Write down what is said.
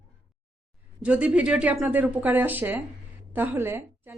যদি ভিডিওটি আপনাদের উপকারে আসে তাহলে।